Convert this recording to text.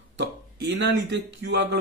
તો એના લીધે ક્યુ આગળ.